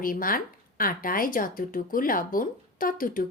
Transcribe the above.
পরিমাণ আটায় যতটুকু লবণ ততটুকু।